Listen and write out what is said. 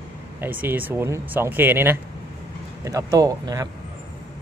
IC 02K นี่นะ เป็น opto นะครับ